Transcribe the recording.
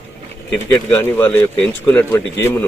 Cricket కానీ వాళ్ళ యొక్క ఎంచుకున్నటువంటి గేమ్ను.